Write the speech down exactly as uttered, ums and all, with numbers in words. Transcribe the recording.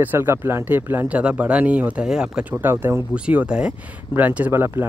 साल का प्लांट है। ये प्लांट ज़्यादा बड़ा नहीं होता है, आपका छोटा होता है, बुशी होता है, ब्रांचेस वाला प्लांट।